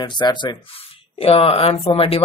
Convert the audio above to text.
That's it. And for my device.